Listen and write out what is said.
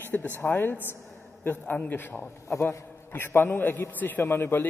Des Heils wird angeschaut. Aber die Spannung ergibt sich, wenn man überlegt,